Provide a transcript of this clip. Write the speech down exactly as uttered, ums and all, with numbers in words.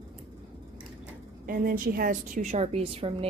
And then she has two Sharpies from